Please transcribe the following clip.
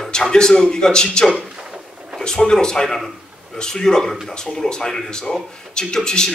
장개석이가 직접 손으로 사인하는 수유라 그럽니다. 손으로 사인을 해서 직접 지시를.